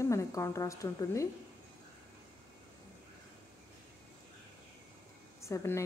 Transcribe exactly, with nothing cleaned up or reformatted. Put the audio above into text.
మనకి కాంట్రాస్ట్ ఉంటుంది. సెవెన్.